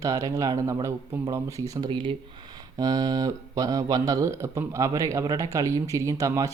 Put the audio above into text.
താരങ്ങളാണ് നമ്മുടെ ഉപ്പും മുളകും സീസൺ 3-ൽ വന്നത്. അപ്പം അവരുടെ കളിയും ചിരിയും തമാശ.